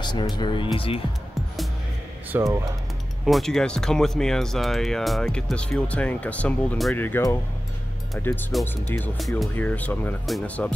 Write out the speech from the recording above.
Fasteners very easy. So I want you guys to come with me as I get this fuel tank assembled and ready to go. I did spill some diesel fuel here, so I'm going to clean this up.